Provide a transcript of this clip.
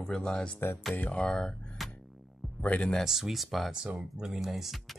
Realize that they are right in that sweet spot. So really nice.